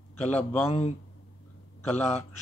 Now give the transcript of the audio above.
کله بنګ، کله.